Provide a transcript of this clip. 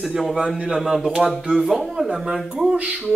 C'est-à-dire on va amener la main droite devant, la main gauche.